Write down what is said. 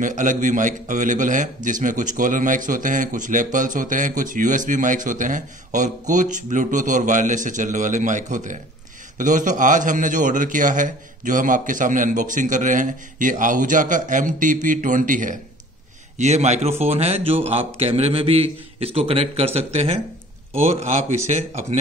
अलग भी mic available है, जिसमें कुछ कॉलर माइक्स होते हैं, कुछ लेपल्स होते हैं, कुछ USB mics होते हैं और कुछ ब्लूटूथ और वायरलेस से चलने वाले माइक होते हैं। तो दोस्तों आज हमने जो ऑर्डर किया है, जो हम आपके सामने अनबॉक्सिंग कर रहे हैं, ये आहूजा का MTP20 है। ये माइक्रोफोन है जो आप कैमरे में भी इसको कनेक्ट कर सकते हैं और आप इसे अपने